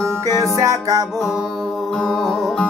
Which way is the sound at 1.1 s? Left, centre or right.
Centre.